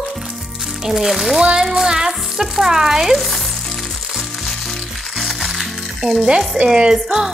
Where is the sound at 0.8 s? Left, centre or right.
Centre.